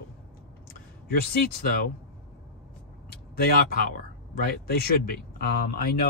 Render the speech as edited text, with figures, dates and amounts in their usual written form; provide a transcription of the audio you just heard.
Your seats, though, they are power, right? They should be. I know.